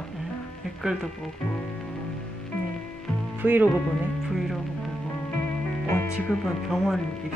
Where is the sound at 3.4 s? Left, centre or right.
Right.